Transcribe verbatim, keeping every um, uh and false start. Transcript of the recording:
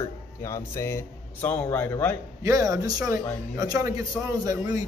You know what I'm saying? Songwriter, right? Yeah, I'm just trying to. Right, I'm trying to get songs that really.